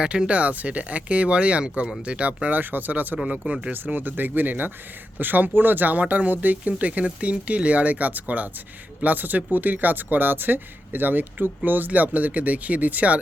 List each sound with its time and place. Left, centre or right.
0.0 s speech: right
2.5 s speech: right
3.2 s speech: right
3.8 s speech: right